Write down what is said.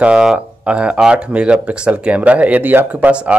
का 8 megapixel camera है। यदि आपके पास